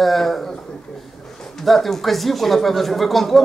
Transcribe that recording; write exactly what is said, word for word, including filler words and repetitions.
Дати вказівку, напевно, що виконком.